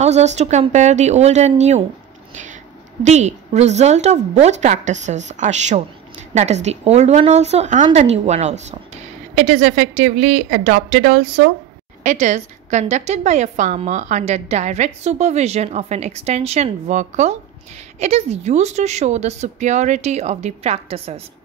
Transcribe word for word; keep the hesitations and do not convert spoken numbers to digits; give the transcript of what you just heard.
Allows us to compare the old and new. The result of both practices are shown, that is the old one also and the new one also. It is effectively adopted also. It is conducted by a farmer under direct supervision of an extension worker. It is used to show the superiority of the practices.